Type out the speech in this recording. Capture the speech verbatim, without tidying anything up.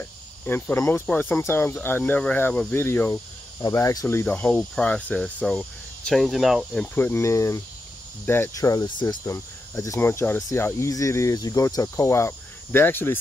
And for the most part, sometimes I never have a video of actually the whole process. So changing out and putting in that trellis system. I just want y'all to see how easy it is. You go to a co-op, they actually